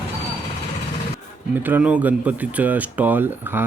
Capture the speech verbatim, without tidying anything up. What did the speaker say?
मित्रांनो, गणपतीचा स्टॉल हा.